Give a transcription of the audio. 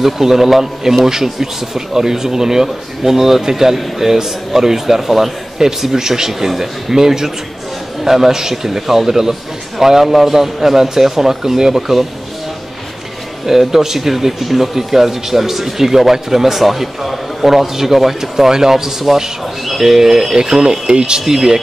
Kullanılan Emotion 3.0 arayüzü bulunuyor. Bunda da tekel arayüzler falan hepsi birçok şekilde mevcut. Hemen şu şekilde kaldıralım. Ayarlardan hemen telefon hakkında bakalım. 4 çekirdekli 1.2 GHz işlemcisi, 2 GB RAM'e sahip. 16 GB'lık dahili hafızası var. Ekranı HD bir